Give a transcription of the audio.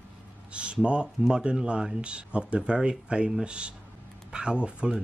Smart modern lines of the very famous, powerful and